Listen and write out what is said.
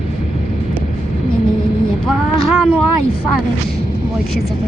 Ні-ні-ні, погано, ай, фари в очі.